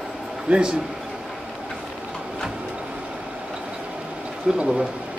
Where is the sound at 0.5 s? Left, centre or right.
Right.